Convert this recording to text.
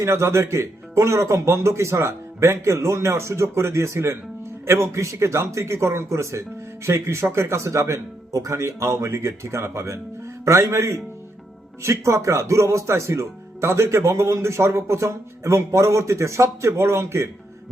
যাদেরকে কোন রকম বন্ধকি ছাড়া ব্যাংকে লোন নেওয়ার সুযোগ করে দিয়েছিলেন এবং কৃষিকে যান্ত্রিকীকরণ করেছে, সেই কৃষকের কাছে যাবেন, ওখানে আওয়ামী লীগের ঠিকানা পাবেন। প্রাইমারি শিক্ষকরা দুরবস্থায় ছিল, তাদেরকে বঙ্গবন্ধু সর্বপ্রথম এবং পরবর্তীতে সবচেয়ে বড় অঙ্কের।